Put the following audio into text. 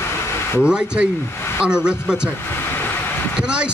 Writing and arithmetic. Can I